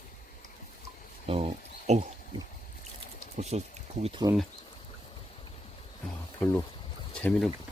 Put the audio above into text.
어우, 벌써 고기 들었네. 아, 별로 재미를 못.